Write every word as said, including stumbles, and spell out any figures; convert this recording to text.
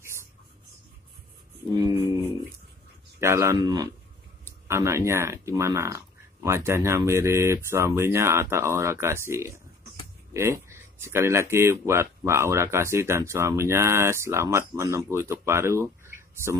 Hmm, calon anaknya gimana? Wajahnya mirip suaminya atau Aura Kasih? Oke, sekali lagi buat Mbak Aura Kasih dan suaminya, selamat menempuh hidup baru.